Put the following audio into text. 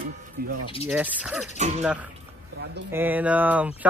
Yes, yun lang. And